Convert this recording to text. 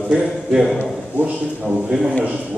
Те, де брати кошти на утримання житлового.